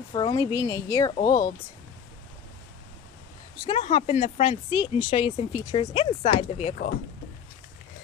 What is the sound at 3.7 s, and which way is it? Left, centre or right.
Speech, left.